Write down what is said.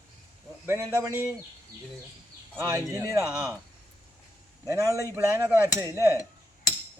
ഇവനെന്താ പണി? ആ, എഞ്ചിനീയറാ. ആ, ഇവനാണല്ലോ ഈ പ്ലാനൊക്കെ വരച്ചത് അല്ലേ?